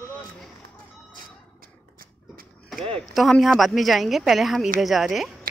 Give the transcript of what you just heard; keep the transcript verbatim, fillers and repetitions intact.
तो हम यहाँ बाद में जाएंगे, पहले हम इधर जा रहे हैं।